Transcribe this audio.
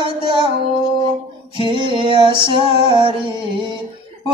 Fi yasari.